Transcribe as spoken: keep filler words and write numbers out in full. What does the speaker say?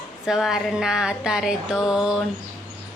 સવારના અત્યારે તો.